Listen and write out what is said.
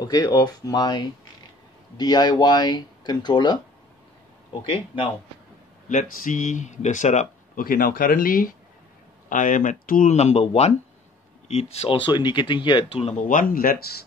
Okay, of my DIY controller. Okay, now let's see the setup. Okay, now currently I am at tool number 1. It's also indicating here at tool number 1. Let's